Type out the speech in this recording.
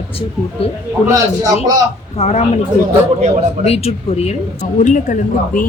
கூட்டு, புளியஞ்சி, காராமணி கூட்டு, பீட்ரூட் பொரியல், உருளைக்கிழங்கு.